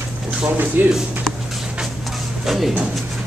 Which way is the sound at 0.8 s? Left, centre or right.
Right.